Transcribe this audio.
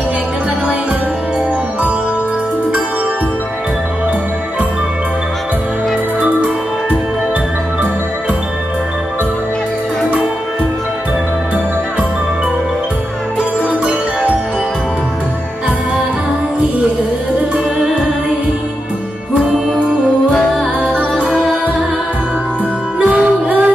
แฮงเด้อค่ะน้อยเด้อ อายเอ๋ย หัว น้องเอ๋